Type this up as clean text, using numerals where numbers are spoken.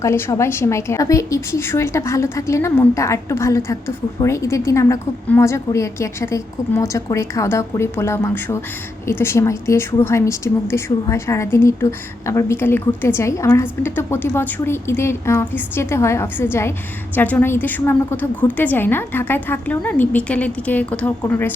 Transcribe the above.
সকালে সবাই সেমাই খায়। তবে ইপসির শরীরটা ভালো থাকলে না মনটা আরেকটু ভালো থাকতো ফুরফুরে। ঈদের দিন আমরা খুব মজা করি আর কি, একসাথে খুব মজা করে খাওয়া দাওয়া করি, পোলাও মাংস এই তো সেমাই দিয়ে শুরু হয়, মিষ্টি মুখ দিয়ে শুরু হয়। সারাদিনই একটু আবার বিকালে ঘুরতে যাই। আমার হাজব্যান্ডের তো প্রতি বছরই ঈদের অফিস যেতে হয়, অফিসে যায়, যার জন্য ঈদের সময় আমরা কোথাও ঘুরতে যাই না। ঢাকায় থাকলেও না বিকেলের দিকে কোথাও কোনো।